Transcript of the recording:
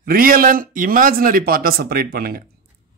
Real and imaginary பார்ட்டை separate பண்ணுங்க.